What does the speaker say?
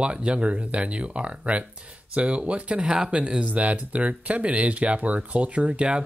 Lot younger than you are, right? So what can happen is that there can be an age gap or a culture gap.